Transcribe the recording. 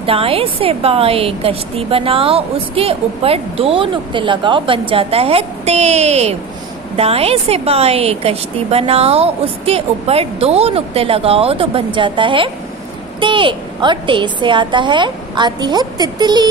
दाएं से बाएं कश्ती बनाओ, उसके ऊपर दो नुक्ते लगाओ, बन जाता है ते। दाएं से बाएं कश्ती बनाओ, उसके ऊपर दो नुक्ते लगाओ तो बन जाता है ते। और ते से आती है तितली।